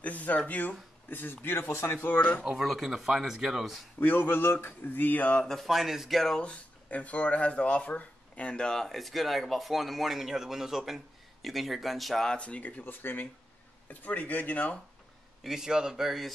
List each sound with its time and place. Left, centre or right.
0.0 s speech: left
2.6 s speech: centre
4.0 s speech: left
5.4 s speech: centre
6.3 s speech: centre
12.3 s speech: centre
15.4 s speech: centre